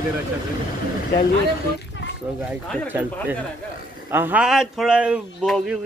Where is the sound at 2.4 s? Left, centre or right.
Centre.